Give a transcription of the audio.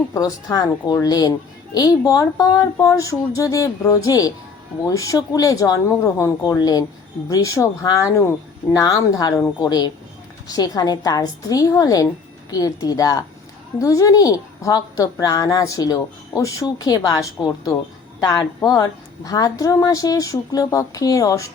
প্রস্থান করলেন। এই বর পাওয়ার পর সূর্যদেব ব্রজে বৈশ্যকুলে জন্মগ্রহণ করলেন বৃষভানু নাম ধারণ করে। সেখানে তার স্ত্রী হলেন কীর্তিদা। দুজনেই ভক্ত প্রাণা ছিল ও সুখে বাস করত। তারপর ভাদ্র মাসের শুক্লপক্ষের।